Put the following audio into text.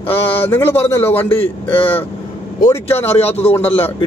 നിങ്ങൾ പറഞ്ഞല്ലോ വണ്ടി ഓടിക്കാൻ അറിയാത്തത് കൊണ്ടല്ല.